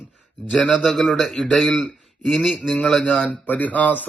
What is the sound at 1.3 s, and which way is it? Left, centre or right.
A man's voice, centre.